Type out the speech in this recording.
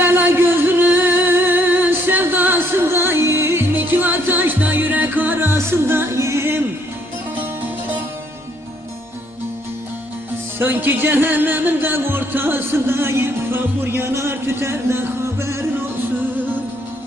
Ela gözünün sevdasındayım, iki ataşta yürek arasındayım. Sanki cehennemin de ortasındayım, papur yanar tüter de haberin olsun.